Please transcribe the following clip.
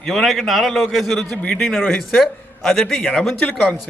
యువనాయకుడు నారా లోకేష్ గారు వచ్చి మీటింగ్ నిర్వహిస్తే అదటి యలమంచిలి కాన్స్టిట్యూన్సీ.